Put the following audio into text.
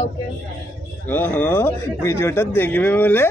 ওহো, ভিডিওটা দেখবে বলে।